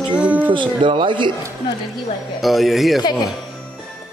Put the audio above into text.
Who you pushing? Did I like it? No, did he like it? Oh, yeah, he had fun.